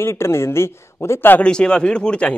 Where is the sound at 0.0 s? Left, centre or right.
Left.